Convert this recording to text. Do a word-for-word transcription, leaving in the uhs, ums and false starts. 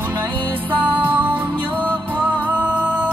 Này sao nhớ quá.